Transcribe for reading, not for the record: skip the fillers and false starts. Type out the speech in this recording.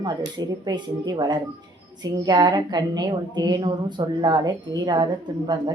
அது சிரிப்பைச் சிந்தி வளரும். சிங்காரக் கண்ணே உன் தேனூறும் சொல்லாலே தீராத துன்பங்கள்.